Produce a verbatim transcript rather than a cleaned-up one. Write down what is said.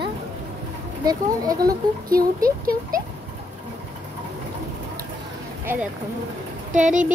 দেখুন, এগুলো খুব কিউটি কিউটি। এই দেখুন, টেডি।